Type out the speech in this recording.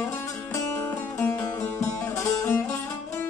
(no speech)